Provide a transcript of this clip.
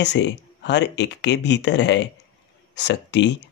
से हर एक के भीतर है। शक्ति।